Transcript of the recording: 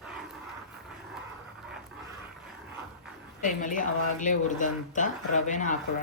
ಟೈಮಲ್ಲಿ ಆವಾಗಲೇ ಹುರಿದಂಥ ರವೆನ ಹಾಕೊಳ್ಳೋಣ.